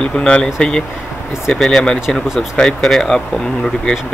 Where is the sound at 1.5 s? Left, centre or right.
Centre.